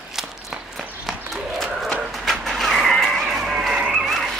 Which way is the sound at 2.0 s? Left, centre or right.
Centre.